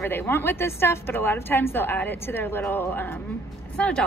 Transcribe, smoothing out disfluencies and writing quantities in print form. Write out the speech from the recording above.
They want with this stuff, but a lot of times they'll add it to their little, it's not a